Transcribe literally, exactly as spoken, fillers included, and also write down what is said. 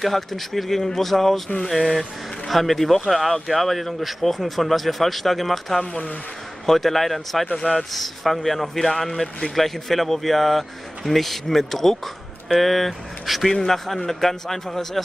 Abgehackten Spiel gegen Wusterhausen äh, haben wir die Woche gearbeitet und gesprochen, von was wir falsch da gemacht haben, und heute leider ein zweiter Satz fangen wir noch wieder an mit den gleichen Fehlern, wo wir nicht mit Druck äh, spielen nach ein ganz einfaches